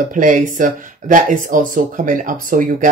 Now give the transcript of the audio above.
Place. That is also coming up. So you guys.